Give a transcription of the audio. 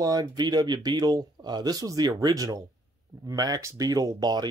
Line VW Beetle. This was the original Max Beetle body.